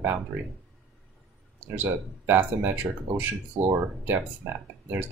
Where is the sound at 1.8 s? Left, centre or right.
Right.